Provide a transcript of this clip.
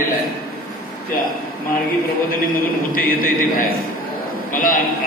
आहे त्या मार्गी प्रबोधिनीमधून होते येते ते बाहेर. मला.